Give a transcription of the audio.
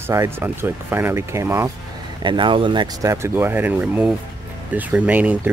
Sides until it finally came off. And now the next step to go ahead and remove this remaining